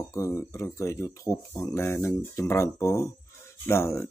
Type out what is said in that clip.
គឺឬក៏ YouTube ផងដែរ នឹងចម្រើនពរដល់។